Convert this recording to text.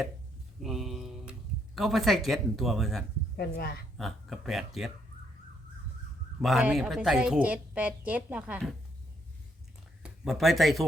อืม ก็ไปใส่เจ็ดตัวมาสั่น เพิ่นว่า อ่ะก็87บ้านนี่ไปไต่ทูบ 787เนาะค่ะ บัดไปไต่ทู